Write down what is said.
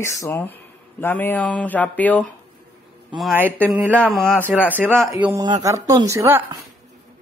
So, dami yung Shopee oh. Mga item nila, mga sira-sira, yung mga karton sira.